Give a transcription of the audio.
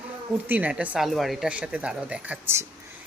কুর্তি না, এটা সালোয়ার, এটার সাথে দাঁড়াও দেখাচ্ছি।